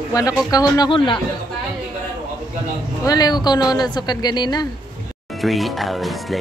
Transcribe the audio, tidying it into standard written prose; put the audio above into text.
Wala ko kahuna-huna. Wala ko kahuna-huna sukad ganina. 3 hours later.